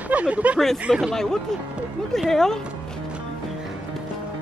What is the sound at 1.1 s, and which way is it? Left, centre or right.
Speech, centre.